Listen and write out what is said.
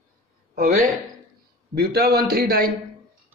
હવે બ્યુટા 1,3 ડાઇન.